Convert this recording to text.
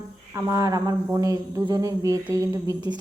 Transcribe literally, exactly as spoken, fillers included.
আমার আমার বোনের দুজনের বিয়েতেই কিন্তু বৃদ্ধি।